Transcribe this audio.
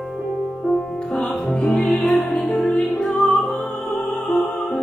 Gab mir den Ring dabei.